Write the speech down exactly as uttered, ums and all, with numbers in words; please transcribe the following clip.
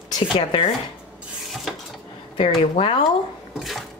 together very well.